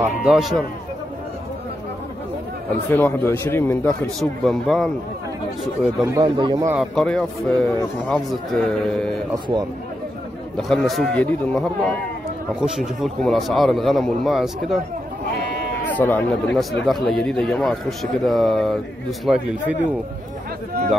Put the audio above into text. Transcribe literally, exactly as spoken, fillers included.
أحد عشر ألفين وواحد وعشرين من داخل سوق بنبان. بنبان ده يا جماعة قرية في محافظة أسوان. دخلنا سوق جديد النهاردة، هنخش نشوف لكم الأسعار الغنم والماعز كده. الصلاة على النبي. الناس اللي داخلة جديدة يا جماعة تخش كده تدوس لايك للفيديو.